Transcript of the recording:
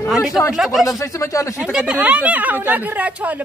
አንዴ ጥቁር ለብሰሽ ትመጫለሽ፣ የተቀደደ ልብስ ለብሰሽ ትመጫለሽ። ነግራቸዋለሁ።